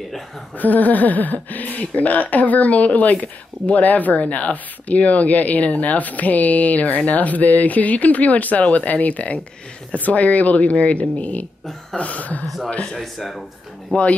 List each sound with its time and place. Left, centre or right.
0.6 s speech: left
12.6 s speech: left
12.9 s speech: centre
13.9 s speech: left